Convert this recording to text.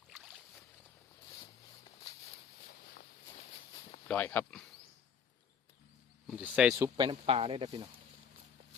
ร้อยครับ ผมจะใส่ซุปไปน้ำปลาได้นะพี่น้อง